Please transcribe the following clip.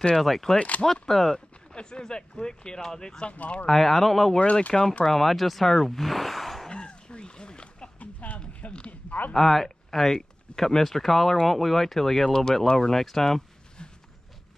I was like, click, what the? As soon as that click hit, it sunk my heart. I don't know where they come from. I just heard. In this tree every fucking time they come in. All right, hey, Mr. Caller, won't we wait till they get a little bit lower next time?